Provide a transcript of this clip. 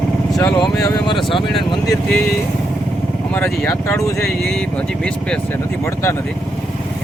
ચાલો, અમે હવે અમારા સ્વામિનારાયણ મંદિરથી અમારા જે યાત્રાળુ છે એ હજી મિસપેસ છે, નથી મળતા નથી.